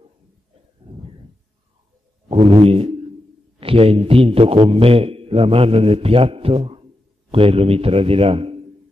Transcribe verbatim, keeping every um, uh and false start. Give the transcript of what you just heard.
Colui che ha intinto con me la mano nel piatto, quello mi tradirà.